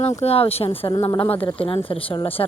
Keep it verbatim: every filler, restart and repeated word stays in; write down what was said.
നമുക്ക് ആവശ്യാനുസരണം നമ്മുടെ മധുരത്തിനനുസരിച്ചുള്ള.